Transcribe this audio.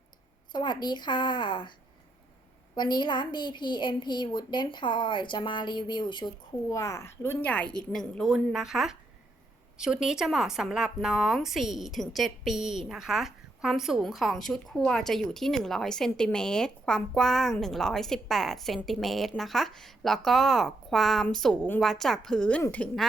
สวัสดีค่ะ วันนี้ร้าน BPMP Wooden Toy จะมารีวิวชุดครัวรุ่นใหญ่อีกหนึ่งรุ่นนะคะ ชุดนี้จะเหมาะสำหรับน้อง 4-7 ปีนะคะ ความสูงของชุดครัวจะอยู่ที่ 100 เซนติเมตร ความกว้าง 118 เซนติเมตรนะคะ แล้วก็ความสูงวัดจากพื้นถึงหน้า